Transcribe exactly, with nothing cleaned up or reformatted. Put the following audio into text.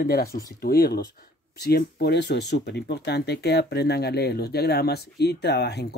Aprender a sustituirlos. Por eso es súper importante que aprendan a leer los diagramas y trabajen con.